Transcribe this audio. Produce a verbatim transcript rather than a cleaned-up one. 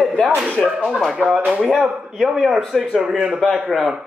Downshift, oh my god. And we have Yummy R six over here in the background.